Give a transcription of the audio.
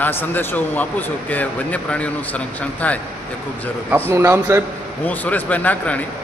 આ સંદેશો હું આપું છું કે વન્ય પ્રાણીઓનું સંરક્ષણ થાય એ ખૂબ જરૂરી છે. આપનું નામ સાહેબ? હું સુરેશભાઈ નાકરાણી.